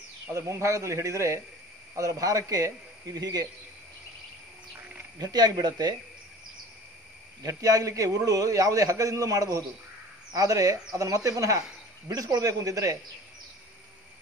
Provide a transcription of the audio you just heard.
ಅದರ ಮುಂಭಾಗದಲ್ಲಿ ಹಿಡಿದರೆ ಅದರ ಭಾರಕ್ಕೆ ಇದು ಹೀಗೆ ಗಟ್ಟಿಯಾಗಿ ಬಿಡುತ್ತೆ. ಗಟ್ಟಿಯಾಗಲಿಕ್ಕೆ ಉರುಳು ಯಾವುದೇ ಹಗ್ಗದಿಂದಲೂ ಮಾಡಬಹುದು. ಆದರೆ ಅದನ್ನು ಮತ್ತೆ ಪುನಃ ಬಿಡಿಸ್ಕೊಳ್ಬೇಕು ಅಂತಿದ್ದರೆ.